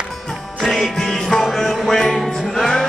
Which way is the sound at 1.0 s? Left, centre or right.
Centre.